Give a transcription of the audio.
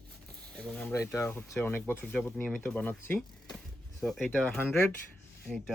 এবং আমরা এটা হচ্ছে অনেক বছর যাবত নিয়মিত বানাচ্ছি। সো এটা 100, এটা।